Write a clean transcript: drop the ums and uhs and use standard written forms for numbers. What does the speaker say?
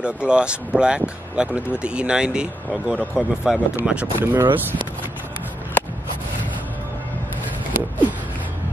The gloss black, like I'm gonna do with the E90, or go to carbon fiber to match up with the mirrors.